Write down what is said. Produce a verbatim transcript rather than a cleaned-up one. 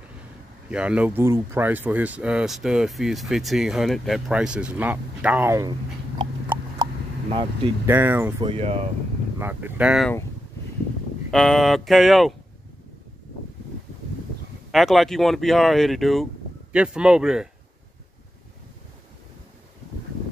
Y'all know Voodoo price for his uh, stud fee is fifteen hundred dollars. That price is knocked down. Knocked it down for y'all. Knocked it down. Uh, K O. Act like you want to be hard-headed, dude. Get from over there.